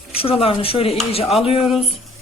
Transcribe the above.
Şuralarını şöyle iyice alıyoruz.